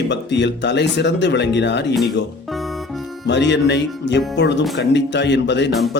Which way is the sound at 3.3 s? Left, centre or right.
Left.